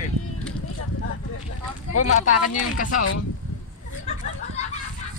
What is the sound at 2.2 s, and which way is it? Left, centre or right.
Speech, left.